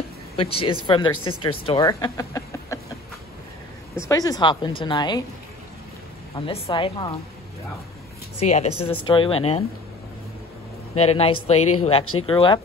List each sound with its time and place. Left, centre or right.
0.4 s a woman's voice: centre
4.0 s a woman's voice: centre
6.3 s a woman's voice: centre
8.4 s speech: left
11.0 s speech: centre
12.0 s speech: left
12.3 s a woman's voice: centre